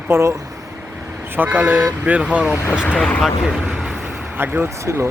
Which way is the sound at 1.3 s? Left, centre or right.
Right.